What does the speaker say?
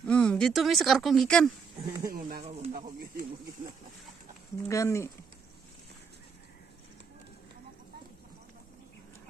Dito mi sa karkong gikan. Gani.